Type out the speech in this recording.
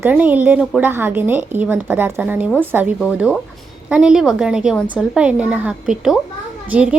ಒಗ್ಗರಣೆ ಇಲ್ಲದೇನೂ ಕೂಡ ಹಾಗೆಯೇ ಈ ಒಂದು ಪದಾರ್ಥನ ನೀವು ಸವಿಬೋದು. ನಾನಿಲ್ಲಿ ಒಗ್ಗರಣೆಗೆ ಒಂದು ಸ್ವಲ್ಪ ಎಣ್ಣೆನ ಹಾಕಿಬಿಟ್ಟು ಜೀರಿಗೆ.